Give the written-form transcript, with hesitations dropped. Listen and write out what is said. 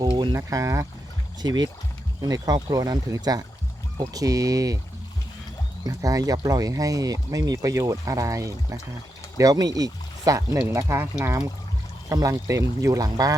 บูรณ์นะคะ ชีวิตในครอบครัวนั้นถึงจะโอเค นะคะ อย่าปล่อยให้ไม่มีประโยชน์อะไรนะคะ เดี๋ยวมีอีกสระหนึ่งนะคะ น้ำ กำลังเต็มอยู่หลังบ้าน